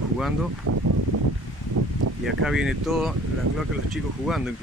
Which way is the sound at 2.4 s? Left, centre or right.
Centre.